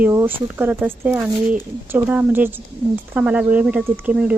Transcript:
Video shoot करत असते आणि जेवढा म्हणजे जितका मला वेळ भेटेल तितके मी व्हिडिओ.